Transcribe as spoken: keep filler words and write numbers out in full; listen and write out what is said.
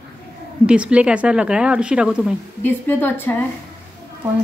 Display कैसा लग रहा है आरुषि राघव तुम्हें? डिस्प्ले तो अच्छा है।